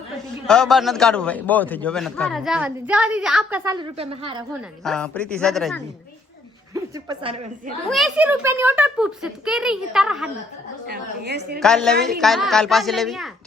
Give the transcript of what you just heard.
હવે બહાર નથી કાઢવું ભાઈ, બહુ થઈ ગયો, હવે નથી કાઢવું. મારા જવા દે, જવા દીજે. આપકા 40 રૂપિયા में હારા હોના નહીં. હા, પ્રીતિ સાતરાજી. હું 80 રૂપિયાની વોટર પ્રૂફ છે, તું કઈ રહી તારા હાથ નથી. કાલ લેવી, કાલ પાછી લેવી.